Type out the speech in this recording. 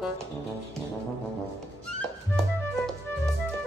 (no speech)